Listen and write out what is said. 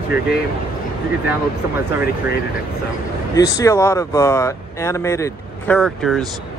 To your game, you can download someone that's already created it. So you see a lot of animated characters.